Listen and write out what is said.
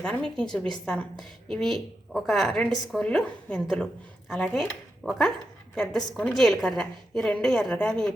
మీకు నేను చూపిస్తాను. ఇవి ఒక 2 స్పూన్లు మెంతులు, అలాగే ఒక పెద్ద స్పూన్ జీలకర్ర, ఈ రెండు ఎర్రగా.